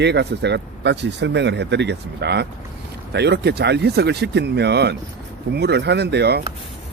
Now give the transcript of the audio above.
뒤에 가서 제가 다시 설명을 해 드리겠습니다. 자, 이렇게 잘 희석을 시키면 분무를 하는데요.